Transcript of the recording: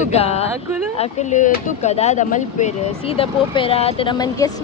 ಅಕುಲು ತೂಕ ದಾದ ಮಲ್ಪೇರು ಸೀದಾ ಪೋಪೇರ ಆತ ನಮ್ಮನ್ ಗೆಸ್.